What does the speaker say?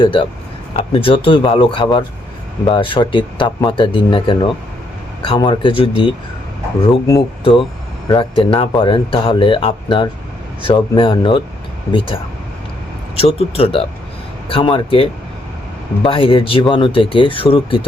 ধাপ, আপনি যতই ভালো খাবার বা সঠিক তাপমাত্রা দিন না কেন, খামারকে যদি রোগমুক্ত রাখতে না পারেন তাহলে আপনার সব মেহনত বৃথা। চতুর্থ ধাপ, খামারকে বাহিরের জীবাণু থেকে সুরক্ষিত।